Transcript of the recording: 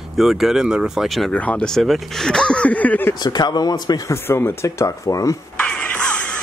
You look good in the reflection of your Honda Civic. So Calvin wants me to film a TikTok for him.